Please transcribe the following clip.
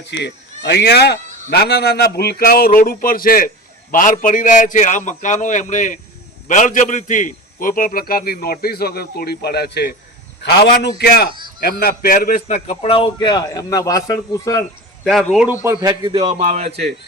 છીએ. અહીંયા નાના નાના ભૂલકાઓ રોડ ઉપર છે, બહાર પડી રહ્યા છે. આ મકાનો એમણે બળજબરીથી કોઈ પણ પ્રકારની નોટિસ વગર તોડી પાડ્યા છે. ખાવાનું ક્યાં, એમના પહેરવેશના કપડાઓ ક્યાં, એમના વાસણ કુસણ ત્યાં રોડ ઉપર ફેંકી દેવામાં આવ્યા છે.